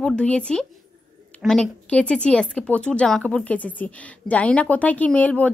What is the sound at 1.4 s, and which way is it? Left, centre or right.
Speech, right.